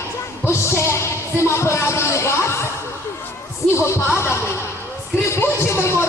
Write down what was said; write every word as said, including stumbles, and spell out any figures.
Бо ще зима порадує вас снігопадами, скрипучими морозами.